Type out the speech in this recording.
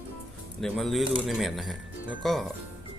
เดี๋ยวมาลื้อดูในแมทนะฮะ แล้วก็